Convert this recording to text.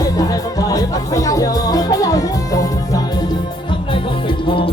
จะให้มันไหวมันต้องยอม เขย่าสิ สงสัยข้างในคงเป็นของ